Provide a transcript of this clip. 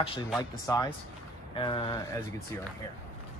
Actually like the size, as you can see right here.